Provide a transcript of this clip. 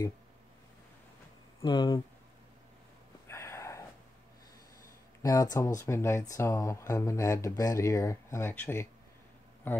Now it's almost midnight, so I'm gonna head to bed here. I'm actually already.